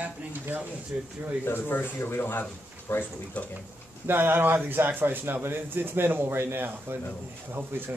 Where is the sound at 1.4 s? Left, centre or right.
Left.